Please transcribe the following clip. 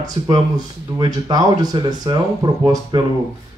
Participamos do edital de seleção proposto pelo